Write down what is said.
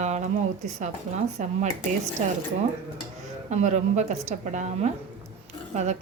தாராளமாக ஊற்றி சாப்பிட்லாம். செம்ம டேஸ்ட்டாக இருக்கும். நம்ம ரொம்ப கஷ்டப்படாமல்.